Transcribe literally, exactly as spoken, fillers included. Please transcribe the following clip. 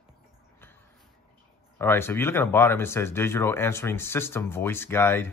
All right, so if you look at the bottom, it says digital answering system voice guide.